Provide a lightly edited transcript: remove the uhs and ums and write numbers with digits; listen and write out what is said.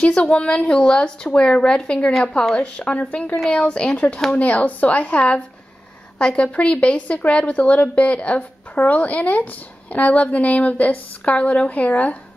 She's a woman who loves to wear red fingernail polish on her fingernails and her toenails. So I have like a pretty basic red with a little bit of pearl in it. And I love the name of this, Scarlett O'Hara.